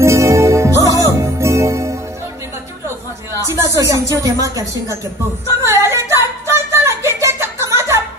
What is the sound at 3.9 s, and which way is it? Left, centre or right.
A woman's voice, right.